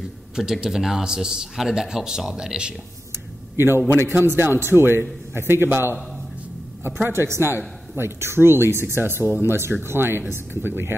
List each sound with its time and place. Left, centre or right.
0.0 s a man's voice: centre
3.5 s speech: right
7.1 s a woman's voice: right